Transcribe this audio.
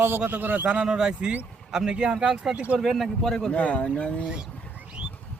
অবগত করে জানানোর আইছি। আপনি কি এখন কাগজপাতি করবেন নাকি পরে করবেন? না, আমি।